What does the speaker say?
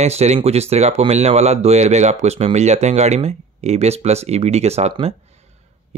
Steering कुछ इस तरह का आपको मिलने वाला, 2 एयरबैग आपको इसमें मिल जाते हैं गाड़ी में ABS plus EBD के साथ में।